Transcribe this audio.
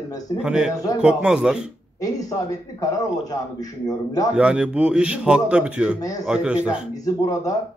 Hani korkmazlar. En isabetli karar olacağını düşünüyorum. Lakin yani bu iş halkta bitiyor arkadaşlar. Bizi burada.